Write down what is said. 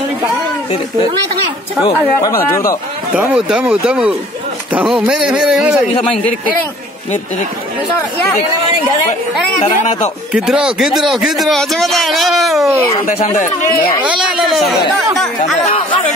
Titik. Tengah. Tuh, kowe mana dulu tok. Tamu. Tamu, miring. Bisa main titik. Mir titik. Iya. Titik. Tangan tok. Gidro, cepetan. Santai. Santai.